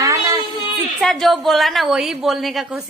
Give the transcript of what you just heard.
शिक्षा जो बोला ना वही बोलने का कोशिश।